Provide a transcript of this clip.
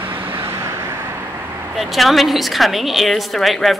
The gentleman who's coming is the Right Reverend.